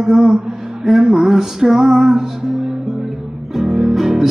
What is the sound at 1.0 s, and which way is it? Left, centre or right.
Music, centre.